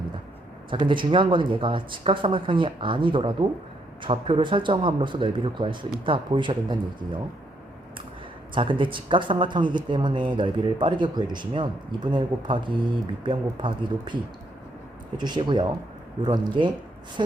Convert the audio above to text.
자, 근데 중요한 거는 얘가 직각삼각형이 아니더라도 좌표를 설정함으로써 넓이를 구할 수 있다 보이셔야 된다는 얘기예요. 자, 근데 직각삼각형이기 때문에 넓이를 빠르게 구해주시면 2분의 1 곱하기 밑변 곱하기 높이 해주시고요. 요런 게